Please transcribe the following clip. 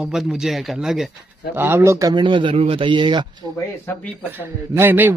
मोहब्बत मुझे एक अलग है। तो आप लोग कमेंट में ज़रूर बताइएगा। वो भाई सब भी पसंद है। नहीं नहीं।